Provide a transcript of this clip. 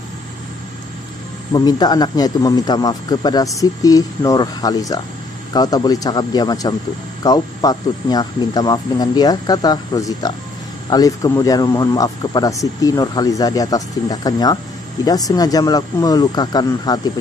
Meminta anaknya itu meminta maaf kepada Siti Nurhaliza. Kau tak boleh cakap dia macam tu. Kau patutnya minta maaf dengan dia, kata Rosita. Alif kemudian memohon maaf kepada Siti Nurhaliza di atas tindakannya tidak sengaja melukakan hati.